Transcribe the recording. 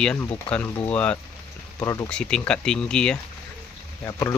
Bukan buat produksi tingkat tinggi ya. Ya,